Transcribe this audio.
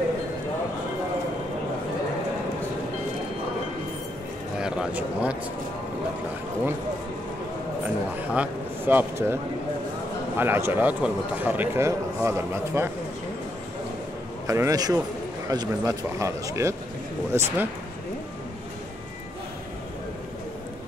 هاي الراجمات اللي تلاحظون أنواعها الثابتة على العجلات والمتحركة. وهذا المدفع، خلونا نشوف حجم المدفع هذا شقد واسمه.